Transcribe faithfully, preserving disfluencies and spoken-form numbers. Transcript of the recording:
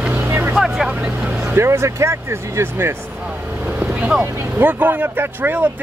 There was a cactus you just missed. No. We're going up that trail up there.